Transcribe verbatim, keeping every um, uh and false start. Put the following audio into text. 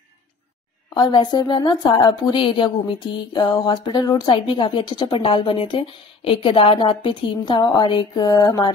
और वैसे मैं ना पूरे एरिया घूमी थी। Hospital road side भी काफ़ी अच्छे अच्छे पंडाल बने थे। एक केदारनाथ पे थीम था और एक हमारे।